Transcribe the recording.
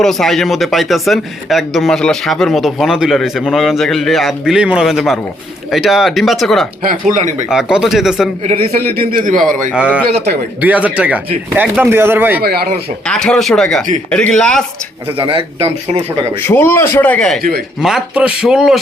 বড় সাইজের মধ্যে পাইতেছেন, একদম মাশাআল্লাহ সাপের মতো ফনা তুলে রয়েছে। মনে করেন যে খালি হাত দিলেই মনে করেন যে মারবো। এটা ডিম বাচ্চা করা? হ্যাঁ, ফুল রানিং ভাই। কত চাইতেছেন? এটা রিসেন্টলি ডিম দিয়ে দিবে আবার ভাই। 2000 টাকা ভাই। 2000 টাকা? জি। একদম 2000 ভাই? না ভাই, 1800। 1800 টাকা। জি। এটা কি লাস্ট? আচ্ছা জানা, একদম 1600 টাকা ভাই। 1600 টাকায়? জি ভাই। মাত্র 16।